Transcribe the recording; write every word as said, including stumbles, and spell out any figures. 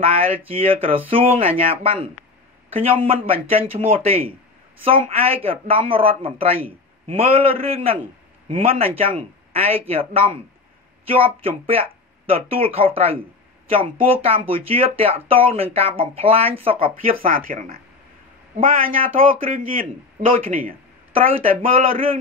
ដែលជាក្រសួងអាជ្ញាប័ណ្ណខ្ញុំមិនបញ្ចេញឈ្មោះទេសូមឯកឧត្តមរដ្ឋមន្ត្រីមើលរឿងហ្នឹងមិនអញ្ចឹងឯកឧត្តមជាប់ជំពាក់ទទួលខុសត្រូវចំពោះកម្ពុជាតាក់ទងនឹងការបំផ្លាញសុខភាពសាធារណៈ។ បាទអាជ្ញាធរគ្រឿងញៀនដូចគ្នាត្រូវតែមើលរឿង។